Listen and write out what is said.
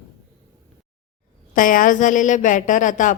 तयार झालेलं बॅटर आता.